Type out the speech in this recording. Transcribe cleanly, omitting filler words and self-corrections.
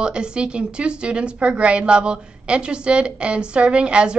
Is seeking 2 students per grade level interested in serving as